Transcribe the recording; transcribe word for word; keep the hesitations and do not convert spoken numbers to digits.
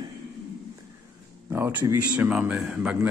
No oczywiście mamy magnesy.